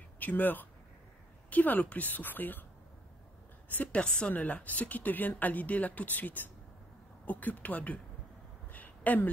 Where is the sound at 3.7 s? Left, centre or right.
Left.